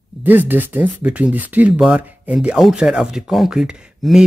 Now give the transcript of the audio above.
This distance between the steel bar and the outside of the concrete may